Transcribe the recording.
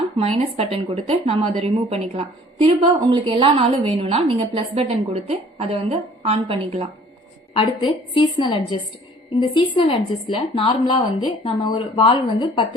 Minus button கொடுத்து நம்ம அதை ரிமூவ் பண்ணிக்கலாம். திரும்ப உங்களுக்கு எல்லா நாளும் வேணும்னா நீங்க பிளஸ் பட்டன் கொடுத்து அதை வந்து ஆன் பண்ணிக்கலாம். அடுத்து சீசனல் அட்ஜஸ்ட். இந்த சீசனல் அட்ஜஸ்ட்ல நார்மலா வந்து நம்ம ஒரு வால்வ் வந்து 10